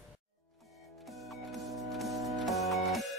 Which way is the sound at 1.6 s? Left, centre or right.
Centre.